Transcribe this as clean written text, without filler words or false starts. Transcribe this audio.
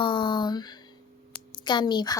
การมี